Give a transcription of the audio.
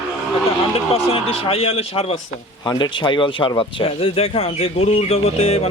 একটা 100% একটি শাহিওয়ালের ষাঁড় বাচ্চা। 100 সাইওয়াল সার বাচ্চা। হ্যাঁ, যে দেখান যে গরুর জগতে।